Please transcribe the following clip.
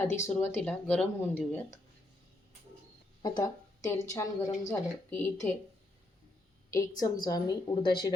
आधी सुरुवातीला गरम होऊन देऊयात. आता तेल छान गरम झालं की इथे 1 चमचा मी उडदाची.